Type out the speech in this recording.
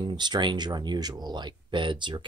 Strange or unusual, like beds or